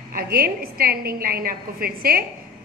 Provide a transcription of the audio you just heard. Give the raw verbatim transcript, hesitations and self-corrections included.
Again standing line आपको फिर से।